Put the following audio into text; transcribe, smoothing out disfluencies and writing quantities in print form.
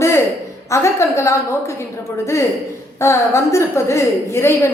அகக்கண்களால் நோக்குகின்ற பொழுது வந்திருப்பது இறைவன்.